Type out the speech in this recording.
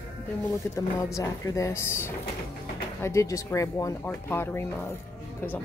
Then we'll look at the mugs after this. I did just grab one art pottery mug because I'm